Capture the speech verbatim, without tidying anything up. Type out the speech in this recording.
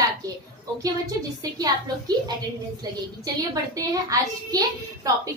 जाके। ओके बच्चों, जिससे कि आप लोग की अटेंडेंस लगेगी। चलिए बढ़ते हैं आज के टॉपिक।